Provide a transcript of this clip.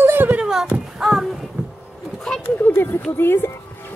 A little bit of a technical difficulties.